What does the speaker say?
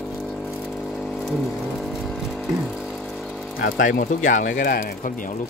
ข้าวเหนียว ใส่หมดทุกอย่างเลยก็ได้นะข้าวเหนียวลูก